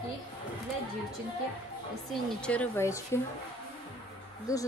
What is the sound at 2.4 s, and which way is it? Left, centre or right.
Speech, centre.